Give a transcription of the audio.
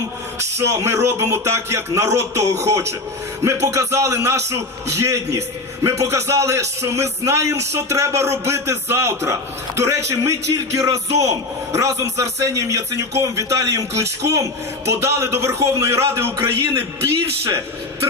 Що ми робимо так, як народ того хоче. Ми показали нашу єдність. Ми показали, що ми знаємо, що треба робити завтра. До речі, ми тільки разом з Арсенієм Яценюком, Віталієм Кличком подали до Верховної Ради України більше.